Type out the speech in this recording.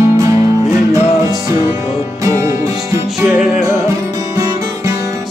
In your silk upholstered chair.